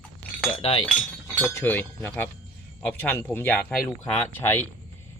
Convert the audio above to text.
จะได้ชดเชยนะครับ ออปชันผมอยากให้ลูกค้าใช้